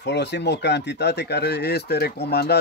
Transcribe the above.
Folosim o cantitate care este recomandată.